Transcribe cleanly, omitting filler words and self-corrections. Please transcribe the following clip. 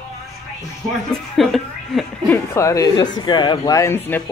Claudia just grabbed Lion's nipple.